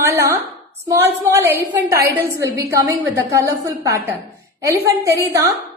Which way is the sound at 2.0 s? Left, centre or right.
Right.